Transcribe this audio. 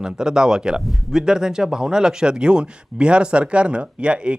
नंतर दावा केला. विद्यार्थ्यांच्या भावना लक्षात घेऊन बिहार सरकारनं या